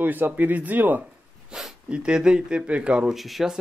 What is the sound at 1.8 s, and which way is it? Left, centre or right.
Speech, centre.